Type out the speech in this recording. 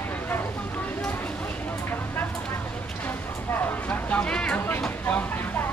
ចាអរគុណ។